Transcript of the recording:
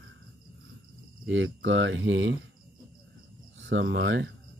एक ही समय।